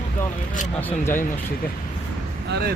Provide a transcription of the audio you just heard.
আসুন যাই মসজিদে। আরে।